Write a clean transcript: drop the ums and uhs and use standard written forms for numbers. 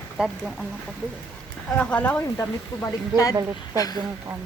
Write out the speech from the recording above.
Baliktad yung ano ko, be. Ay, akala ko yung damit ko Hindi, baliktad. Baliktad yung ano.